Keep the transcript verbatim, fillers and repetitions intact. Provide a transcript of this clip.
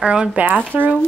Our own bathroom.